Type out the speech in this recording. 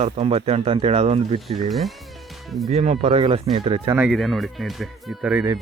98 ಅಂತೇಳಿ ಅದೊಂದು ಬಿತ್ತಿದ್ದೀವಿ. ಭೀಮ ಪರವಾಗಿಲ್ಲ ಸ್ನೇಹಿತರೆ, ಚೆನ್ನಾಗಿದೆ ನೋಡಿ ಸ್ನೇಹಿತರೆ, ಈ ಥರ ಇದೆ.